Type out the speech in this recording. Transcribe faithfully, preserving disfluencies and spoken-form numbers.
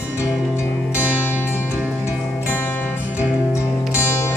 (no speech)